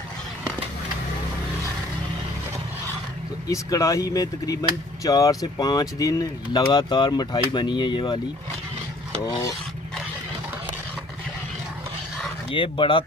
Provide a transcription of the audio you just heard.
तो इस कढ़ाई में तकरीबन 4 से 5 दिन लगातार मिठाई बनी है ये वाली। तो ये बड़ा।